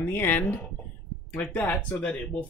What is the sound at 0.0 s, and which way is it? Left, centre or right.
Speech, left.